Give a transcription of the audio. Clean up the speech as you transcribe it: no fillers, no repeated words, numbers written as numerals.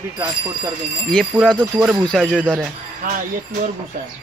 भी ट्रांसपोर्ट कर देंगे। ये पूरा तो तुअर भूसा है जो इधर है। हाँ, ये तुअर भूसा है।